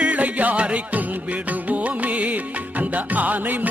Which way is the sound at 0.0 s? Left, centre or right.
Right.